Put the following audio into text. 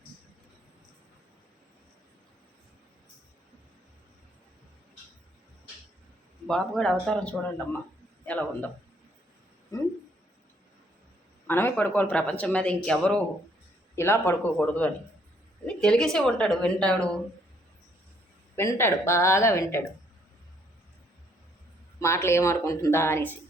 బాబుగాడు అవతారం చూడండి అమ్మ ఎలా ఉందో. మనమే పడుకోవాలి ప్రపంచం మీద, ఇంకెవరు ఇలా పడుకోకూడదు అని. తెలుగేసే ఉంటాడు, వింటాడు వింటాడు, బాగా వింటాడు మాటలు ఏమనుకుంటుందా అనేసి.